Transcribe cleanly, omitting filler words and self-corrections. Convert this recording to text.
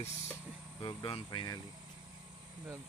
Broke down finally.